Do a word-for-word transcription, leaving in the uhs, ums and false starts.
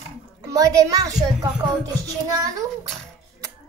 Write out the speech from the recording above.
Majd egy második kakaót is csinálunk.